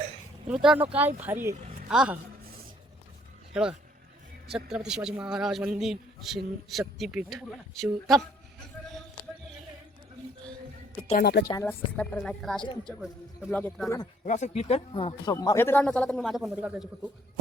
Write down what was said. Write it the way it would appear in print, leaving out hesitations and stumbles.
मित्रांनो, काय भारी आहे. हा हा, हे बघा, छत्रपती शिवाजी महाराज मंदिर, शक्तीपीठ शिव. थांब. मित्रांनो, आपल्या चॅनलला सबस्क्राईब करा, लाईक करा. असे तुमच्या ब्लॉग येत राहणार. असं क्लिक कर. हा मित्रांनो, चला तर मी माझ्या फोनमध्ये काढतो फोटो.